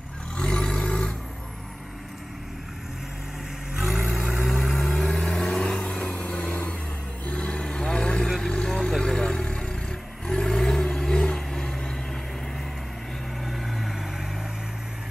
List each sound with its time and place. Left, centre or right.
0.4 s vehicle: centre
3.8 s vehicle: centre
13.4 s vehicle: centre